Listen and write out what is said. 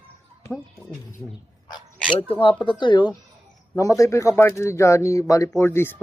Bakit yung apat na to, yo? Namatay pa yung kapartner ni Johnny, bali 4 days pa.